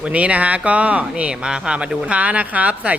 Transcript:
วันนี้นะฮะก็นี่มาพามาดูค้านะครับใส่